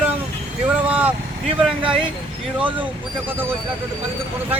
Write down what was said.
తీవ్రంగా అయి ఈరోజు పూచకొత్తకు వచ్చినటువంటి పరిస్థితి కొనసాగి.